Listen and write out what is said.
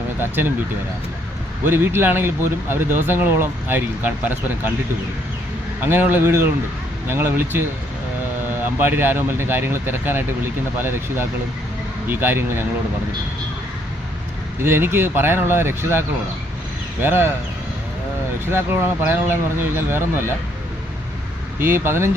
സമയത്ത് അച്ഛനും വീട്ടിൽ വരാറില്ല. ഒരു വീട്ടിലാണെങ്കിൽ പോലും അവർ ദിവസങ്ങളോളം ആയിരിക്കും പരസ്പരം കണ്ടിട്ട് പോലും. അങ്ങനെയുള്ള വീടുകളുണ്ട്. ഞങ്ങളെ വിളിച്ച് അമ്പാടിയുടെ ആരോമലിന്റെ കാര്യങ്ങൾ തിരക്കാനായിട്ട് വിളിക്കുന്ന പല രക്ഷിതാക്കളും ഈ കാര്യങ്ങൾ ഞങ്ങളോട് പറഞ്ഞിട്ടുണ്ട്. ഇതിലെനിക്ക് പറയാനുള്ള രക്ഷിതാക്കളോടാണ്. വേറെ രക്ഷിതാക്കളോടാണ് പറയാനുള്ളതെന്ന് പറഞ്ഞു കഴിഞ്ഞാൽ വേറൊന്നുമല്ല, ഈ 15